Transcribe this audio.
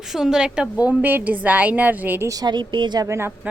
সুন্দর একটা Bombay designer ready sari পেয়ে যাবেন আপনারা।